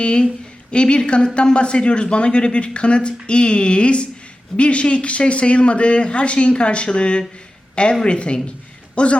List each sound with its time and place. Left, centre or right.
0.0 s a man's voice: left